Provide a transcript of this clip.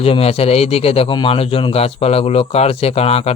জমে আছে। আর এইদিকে দেখো মানুষজন গাছপালাগুলো কাটছে, কারণ।